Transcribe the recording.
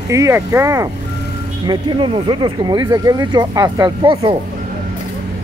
Y acá, metiendo nosotros, como dice aquel dicho, hasta el pozo.